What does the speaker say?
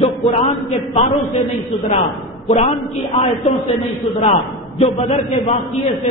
जो कुरान के पारों से नहीं सुधरा, कुरान की आयतों से नहीं सुधरा, जो बदर के वाक़िए से।